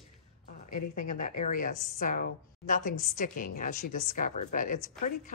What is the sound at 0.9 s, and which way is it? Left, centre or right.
Speech, left.